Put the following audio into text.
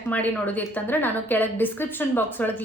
ಮಾಡಿ ನೋಡೋದಿತ್ತಂದ್ರೆ ನಾನು ಕೆಳಗೆ ಡಿಸ್ಕ್ರಿಪ್ಷನ್ ಬಾಕ್ಸ್ ಒಳಗೆ.